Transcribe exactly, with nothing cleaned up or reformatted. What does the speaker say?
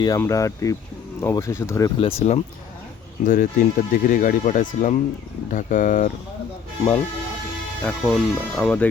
আমরা ট্রিপ অবশেষে ধরে ফেলেছিলাম। ধরে তিনটার দিকে গাড়ি পাঠাইছিলাম ঢাকার মাল। এখন আমাদের।